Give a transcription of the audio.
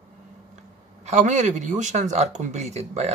How many revolutions are completed by a